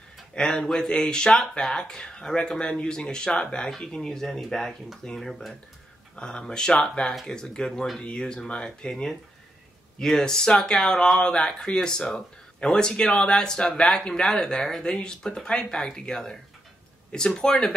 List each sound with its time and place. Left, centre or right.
0.3 s speech: centre
6.1 s speech: centre